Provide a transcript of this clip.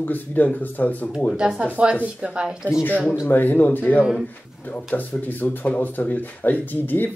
Zuges wieder einen Kristall zu holen. Das hat häufig gereicht, das ging schon immer hin und her und ob das wirklich so toll austariert. Also die Idee